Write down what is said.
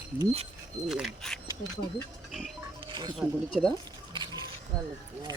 కొంచెం ఇచ్చేదా?